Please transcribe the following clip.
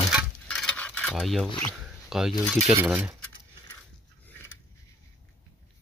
Có dấu dưới chân của nó này.